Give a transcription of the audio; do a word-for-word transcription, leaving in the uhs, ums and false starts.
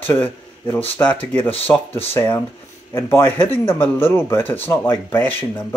To, it'll start to get a softer sound, and by hitting them a little bit, it's not like bashing them,